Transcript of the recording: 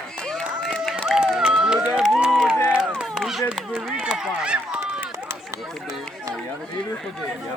Буде, буде, буде велика пара. Виходи, а я Ти виходи.